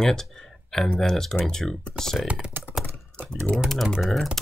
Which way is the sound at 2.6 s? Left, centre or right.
Right.